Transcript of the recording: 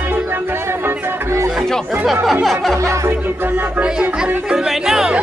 El venado.